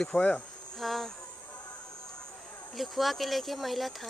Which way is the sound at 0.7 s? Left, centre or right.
Centre.